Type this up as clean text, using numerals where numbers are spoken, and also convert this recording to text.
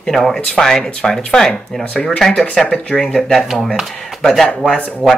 You know, it's fine, it's fine, it's fine. You know, so you were trying to accept it during that moment, but that was what